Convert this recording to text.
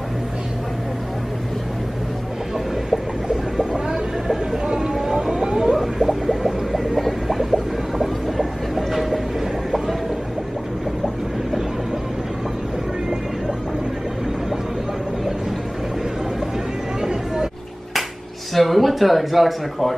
So we went to Exotics and Aquatics.